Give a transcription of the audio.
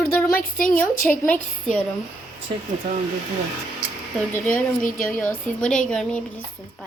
Durdurmak istemiyorum, çekmek istiyorum. Çekme, tamam, durdur artık. Durduruyorum videoyu. Siz burayı görmeyebilirsiniz. Bye.